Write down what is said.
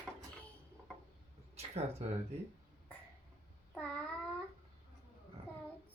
Çıkart ördeği. Ba.